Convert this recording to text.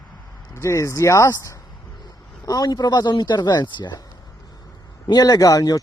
Gdzie jest zjazd, a oni prowadzą interwencję. Nielegalnie.